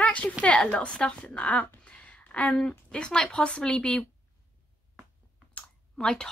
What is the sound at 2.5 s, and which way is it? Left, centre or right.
Speech, centre.